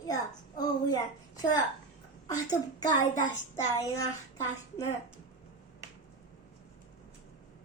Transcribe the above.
Ya, oğlan, sonra atıb qardaşlarının arxasına.